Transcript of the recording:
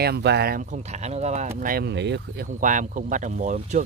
Em về em không thả nữa các bác. Hôm nay em nghỉ, hôm qua em không bắt được mồi, hôm trước.